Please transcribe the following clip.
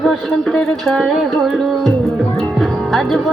বসন্তের গায়ে হলুদ আজ।